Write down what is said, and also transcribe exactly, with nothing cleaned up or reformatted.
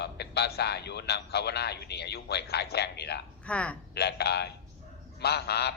เป็นปราสาทอยู่นางภาวนาอยู่นี่อยู่ห้วยขาแข้งนี่ล่ะ ค่ะ แล้วก็มาหา